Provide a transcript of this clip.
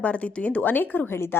ಬಾರದಿತ್ತು ಎಂದು ಅನೇಕರು ಹೇಳಿದ್ದಾರೆ.